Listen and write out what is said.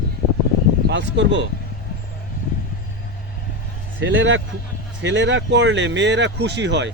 Pulse করব। ছেলেরা করলে মেয়েরা খুশি হয়।